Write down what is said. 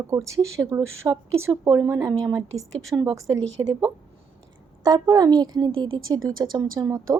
করছি সেগুলো সব কিছুর পরিমাণ আমি আমার ডিসক্রিপশন বক্সে লিখে দেব। তারপর আমি এখানে দিয়ে দিচ্ছি 2 চা চামচের মতো।